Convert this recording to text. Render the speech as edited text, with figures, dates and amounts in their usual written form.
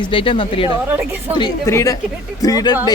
Date എന്നാ? 3 day.